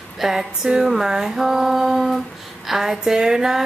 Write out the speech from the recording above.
Back to my home, I dare not.